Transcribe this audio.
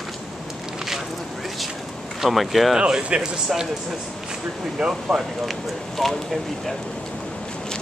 Climb the bridge? Oh my gosh. No, there's a sign that says strictly no climbing on the bridge. Falling can be deadly.